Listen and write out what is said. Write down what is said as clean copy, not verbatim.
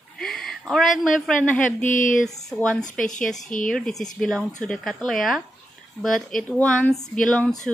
Alright, my friend, I have this one species here. This is belong to the Cattleya, but it once belonged to